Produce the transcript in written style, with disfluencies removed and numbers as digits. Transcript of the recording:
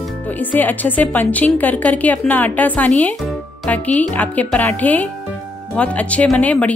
तो इसे अच्छे से पंचिंग कर करके अपना आटा सानिए ताकि आपके पराठे बहुत अच्छे बने, बढ़िया।